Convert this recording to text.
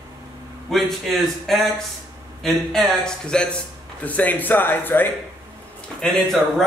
Which is x and x, because that's the same size, right? And it's a